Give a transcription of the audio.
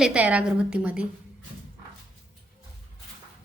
तयार अगरबत्तीमध्ये.